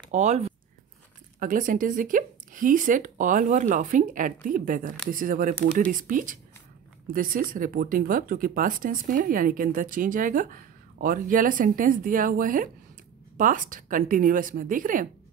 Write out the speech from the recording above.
All. अगला sentence देखिए, he said all were laughing at the beggar. This is our reported speech, this is reporting verb जो कि past tense में है, यानी कि अंदर चेंज आएगा। और ये वाला सेंटेंस दिया हुआ है पास्ट कंटिन्यूअस में, देख रहे हैं।